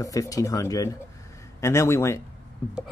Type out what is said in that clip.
1,500. And then we went.